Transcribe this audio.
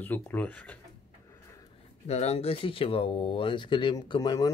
Văzut cloșcă. Dar am găsit ceva ouă, am zis că mai mănânc.